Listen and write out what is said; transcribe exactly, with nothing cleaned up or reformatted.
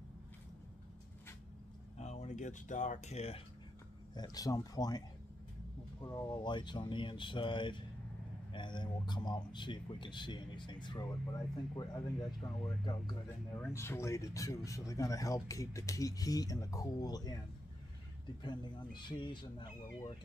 Now when it gets dark here, at some point, we'll put all the lights on the inside, and then we'll come out and see if we can see anything through it. But I think we're, I think that's gonna work out good, and they're insulated too, so they're gonna help keep the heat and the cool in, depending on the season that we're working.